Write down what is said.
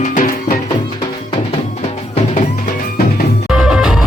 (no speech)